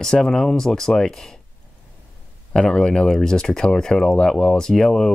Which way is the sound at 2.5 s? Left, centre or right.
Centre.